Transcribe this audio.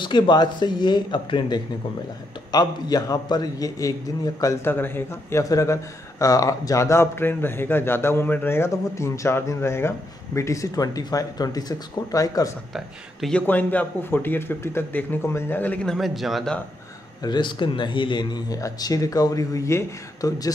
उसके बाद से ये अप ट्रेंड देखने को मिला है। तो अब यहाँ पर ये एक दिन या कल तक रहेगा, या फिर अगर ज़्यादा अप ट्रेंड रहेगा, ज़्यादा मूवमेंट रहेगा तो वो 3-4 दिन रहेगा। BTC 25 26 को ट्राई कर सकता है। तो ये कॉइन भी आपको 48-50 तक देखने को मिल जाएगा, लेकिन हमें ज़्यादा रिस्क नहीं लेनी है। अच्छी रिकवरी हुई है तो जिस